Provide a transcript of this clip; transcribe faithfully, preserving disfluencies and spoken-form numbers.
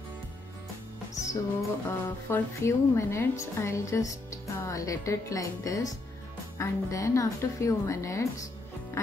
So uh, for few minutes I'll just uh, let it like this, and then after few minutes.